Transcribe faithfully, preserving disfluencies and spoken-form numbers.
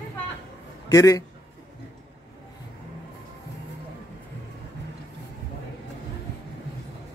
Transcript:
Kiri.